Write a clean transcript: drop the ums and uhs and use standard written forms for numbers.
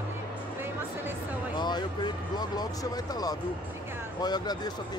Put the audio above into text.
Vem uma seleção aí. Ah, eu creio que logo, logo você vai estar lá, viu? Obrigada. Ó, eu agradeço a atenção.